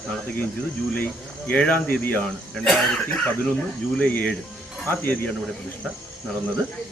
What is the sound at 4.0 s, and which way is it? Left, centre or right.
Speech, centre.